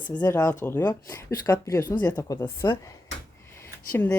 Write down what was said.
Bize rahat oluyor. Üst kat biliyorsunuz yatak odası. Şimdi.